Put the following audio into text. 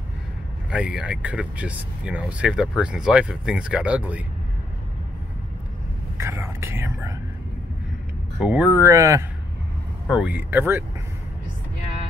I could have just, you know, saved that person's life if things got ugly. Got it on camera. But we're, where are we? Everett? Just, yeah.